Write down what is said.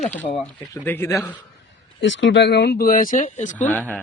দেখো বাবা, একটু দেখি দাও। স্কুল ব্যাকগ্রাউন্ড বোঝা যাচ্ছে স্কুল। হ্যাঁ।